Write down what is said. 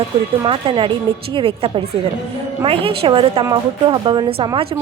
ಕುರಿತು ಮಾತನಾಡಿ ಮೆಚ್ಚುಗೆ ವ್ಯಕ್ತಪಡಿಸಿದರು. ಮಹೇಶ್ ಅವರು ತಮ್ಮ ಹುಟ್ಟುಹಬ್ಬವನ್ನು ಸಮಾಜ.